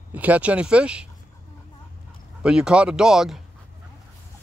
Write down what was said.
You catch any fish? But you caught a dog.